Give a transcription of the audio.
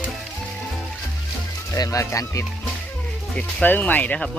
เอิ้นว่าการติดเซิงใหม่นะครับ